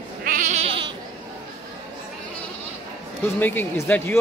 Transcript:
Who's making? Is that you?